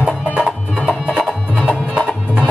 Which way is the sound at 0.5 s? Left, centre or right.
Left.